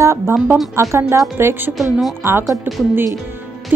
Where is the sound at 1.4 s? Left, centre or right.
Right.